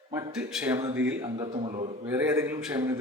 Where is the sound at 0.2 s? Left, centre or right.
Centre.